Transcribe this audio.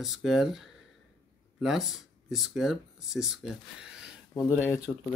Square plus B square C square. বন্ধুরা, এই হচ্ছে উৎপাদক।